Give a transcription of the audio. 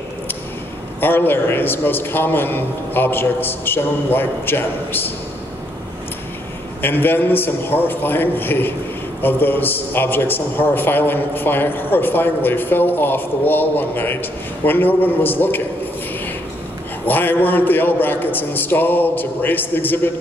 Our Larry's most common objects shone like gems. And then some horrifyingly of those objects, some horrifyingly fell off the wall one night when no one was looking. Why weren't the L brackets installed to brace the exhibit